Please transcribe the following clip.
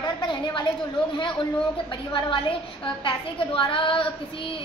border पर रहने वाले जो लोग हैं उन लोगों के परिवार वाले पैसे के द्वारा किसी